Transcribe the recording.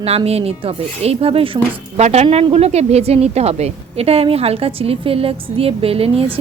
নামিয়ে নিতে হবে। এইভাবে সমস্ত বাটার নানগুলোকে ভেজে নিতে হবে। এটাই আমি হালকা চিলি ফ্লেক্স দিয়ে বেলে নিয়েছি।